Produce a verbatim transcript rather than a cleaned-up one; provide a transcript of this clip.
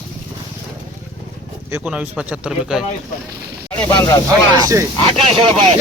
एकोणावीस पंच्याहत्तर बिकाय. साडे पंधरा, सोळा, अठराशे रुपये.